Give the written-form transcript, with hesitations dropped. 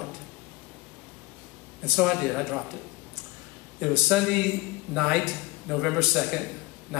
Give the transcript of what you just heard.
And so I did. I dropped it. It was Sunday night, November 2nd,